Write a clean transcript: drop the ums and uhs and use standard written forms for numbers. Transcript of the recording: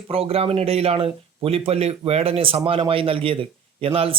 പ്രോഗ്രാമിനിടയിലാണ് പുലിപ്പല്ല് വേടന് സമ്മാനമായി നൽകിയത്. എന്നാൽ